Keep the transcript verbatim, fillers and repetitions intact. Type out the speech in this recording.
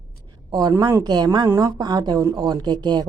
อ่อนมั่งแก่มั่งเนาะก็เอาแต่อ่อนๆแก่ๆ